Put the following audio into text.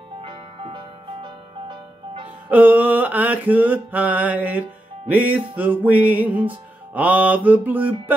Oh, I could hide 'neath the wings of the bluebird.